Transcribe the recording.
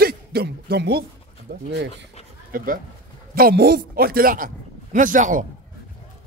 Don't move. ماشي. Don't move. قلت لا، مالناش دعوه.